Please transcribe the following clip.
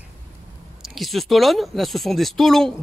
Qui se stolonnent. Là, ce sont des stolons